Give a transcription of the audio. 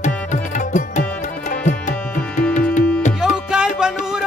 یو کال به نور.